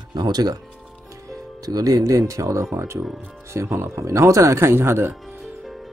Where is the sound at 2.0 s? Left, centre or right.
Right.